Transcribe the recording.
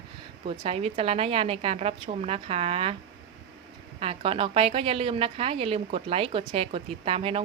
โปรดใช้วิจารณญาณในการรับชมนะคะ ก่อนออกไปก็อย่าลืมนะคะ อย่าลืมกดไลค์กดแชร์กดติดตามให้น้อง